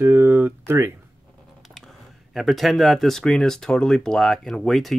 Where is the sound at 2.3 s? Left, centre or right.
Centre.